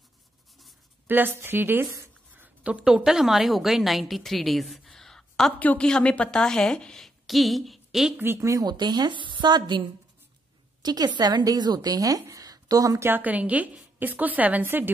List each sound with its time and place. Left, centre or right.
1.0 s a woman's voice: right
2.3 s a sound: right
2.7 s a woman's voice: centre
5.6 s a woman's voice: centre
8.4 s speech: right
8.6 s a woman's voice: right
13.0 s a woman's voice: right